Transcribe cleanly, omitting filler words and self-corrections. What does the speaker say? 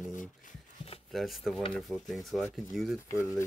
That's the wonderful thing. So I could use it for